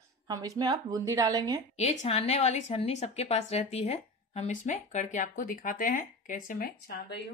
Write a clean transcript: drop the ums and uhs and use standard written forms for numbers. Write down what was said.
हम इसमें अब बूंदी डालेंगे। ये छानने वाली छन्नी सबके पास रहती है। हम इसमें करके आपको दिखाते हैं कैसे मैं छान रही हूँ।